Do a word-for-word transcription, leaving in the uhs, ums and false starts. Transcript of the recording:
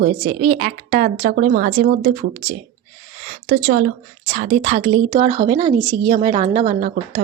হয়েছে, ওই একটা আধটা করে মাঝে মধ্যে ফুটছে। তো চলো, ছাদে থাকলেই তো আর হবে না, নিচে গিয়ে আমায় রান্না বান্না করতে হবে।